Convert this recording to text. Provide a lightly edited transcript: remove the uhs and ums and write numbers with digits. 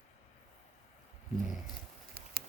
네.